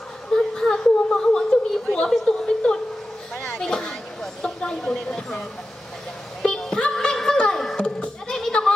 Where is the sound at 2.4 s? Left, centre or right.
Centre.